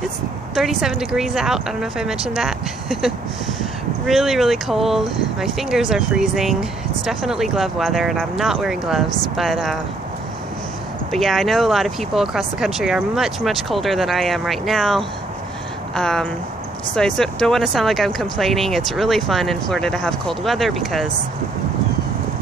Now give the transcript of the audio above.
It's 37 degrees out. I don't know if I mentioned that. Really, really cold. My fingers are freezing. It's definitely glove weather, and I'm not wearing gloves, but yeah, I know a lot of people across the country are much, much colder than I am right now. So I don't want to sound like I'm complaining. It's really fun in Florida to have cold weather because